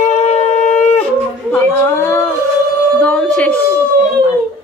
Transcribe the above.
দম শেষ।